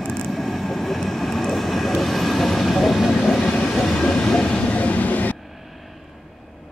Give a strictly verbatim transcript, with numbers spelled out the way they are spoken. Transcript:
(no speech)